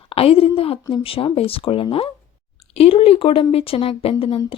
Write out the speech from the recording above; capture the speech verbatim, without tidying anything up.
ಐದರಿಂದ ಹತ್ತು ನಿಮಿಷ ಬೇಯಿಸ್ಕೊಳ್ಳೋಣ. ಈರುಳ್ಳಿ ಗೋಡಂಬಿ ಚೆನ್ನಾಗಿ ಬೆಂದ ನಂತರ.